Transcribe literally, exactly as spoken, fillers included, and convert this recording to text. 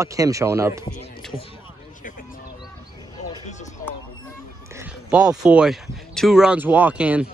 Him showing up. Ball four, two runs walking.